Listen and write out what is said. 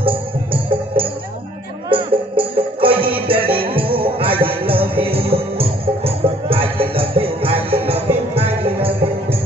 କହିଦେଲି ମୁଁ I love you, I love you, I love you, I love you.